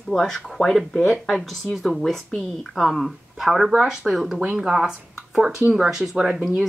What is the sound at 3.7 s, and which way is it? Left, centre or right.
Speech, centre.